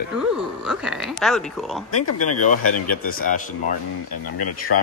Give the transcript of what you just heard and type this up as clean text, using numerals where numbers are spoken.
Ooh, okay. That would be cool. I think I'm going to go ahead and get this Aston Martin, and I'm going to try